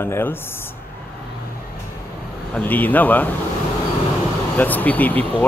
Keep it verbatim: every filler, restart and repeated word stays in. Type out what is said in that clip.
Channels. Ang linaw ah. That's P T V four.